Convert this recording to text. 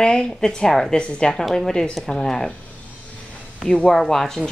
The Tarot. This is definitely Medusa coming out. You were watching.